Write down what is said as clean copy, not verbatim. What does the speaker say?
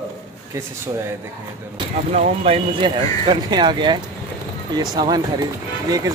कैसे सोया है देखो ये दोनों। अपना ओम भाई मुझे हेल्प करने आ गया है, ये सामान खरीद लेके।